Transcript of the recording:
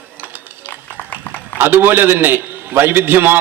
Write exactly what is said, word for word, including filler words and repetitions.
അതുപോലെ തന്നെ വൈവിധ്യമാർന്ന.